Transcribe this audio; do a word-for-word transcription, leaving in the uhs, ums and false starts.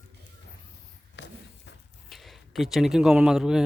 കിച്ചണിക്കും common ബാത്റൂമിനും.